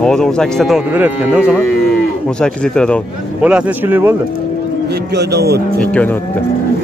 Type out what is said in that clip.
Hozir 18 ta atrofida beryapganda o'zi 18 litr atrofida. Bolasi necha kunlik bo'ldi? 2 oydan o'tdi. 2 oydan o'tdi.